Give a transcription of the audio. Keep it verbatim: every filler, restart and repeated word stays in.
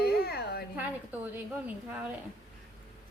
ว ทาจากตัวเองก็เหม็นข้าวเลย.